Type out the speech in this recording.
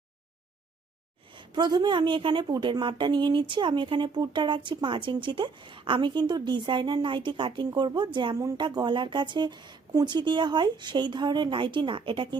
প্রথমে আমি এখানে পুটের মাপটা নিয়ে নিচ্ছি। আমি এখানে পুটটা রাখছি 5 ইঞ্চিতে। আমি কিন্তু designer nightie cutting করব, যেমনটা গলার কাছে কুঁচি দেওয়া হয় সেই ধরনের নাইটি না, এটা কিন্তু।